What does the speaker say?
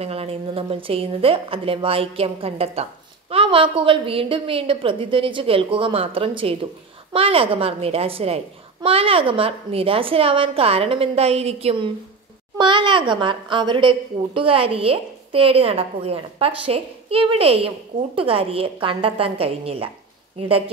ഇന്ന് നമ്മൾ ചെയ്യുന്നത്. അതിലെ വായിക്കാം, കണ്ടെത്താം. ആ വാക്കുകൾ വീണ്ടും വീണ്ടും പ്രതിധ്വനിച്ചു കേൾക്കുക മാത്രം ചെയ്തു. മാലാഖമാർ നിരാശരായി. മാലാഖമാർ നിരാശരാവാൻ കാരണമെന്തായിരിക്കും? മാലാഖമാർ അവരുടെ കൂട്ടുകാരിയെ തേടി നടക്കുകയാണ്. പക്ഷേ എവിടെയും കൂട്ടുകാരിയെ കണ്ടെത്താൻ കഴിഞ്ഞില്ല. ഇടയ്ക്ക്.